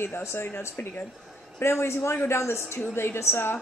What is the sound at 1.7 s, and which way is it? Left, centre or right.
Speech, left.